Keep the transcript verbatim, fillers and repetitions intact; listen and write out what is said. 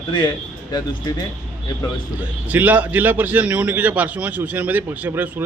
खात्री आहे, त्या दृष्टीने हे प्रवेश सुरू आहे. जिल्हा जिल्हा परिषद निवडणुकीच्या पार्श्वभूमीवर शिवसेनेमध्ये पक्षप्रवेश सुरू.